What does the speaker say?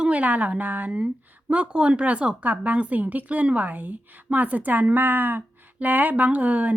วงเวลาเหล่านั้น เมื่อคุณประสบกับบางสิ่งที่เคลื่อนไหว มหัศจรรย์มาก และบังเอิญ